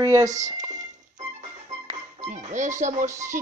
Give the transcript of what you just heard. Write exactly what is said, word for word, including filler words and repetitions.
Serious? There's some more.